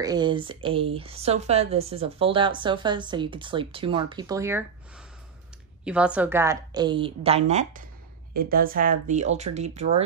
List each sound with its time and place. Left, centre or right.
0.0 s a woman's voice: centre
5.9 s a woman's voice: centre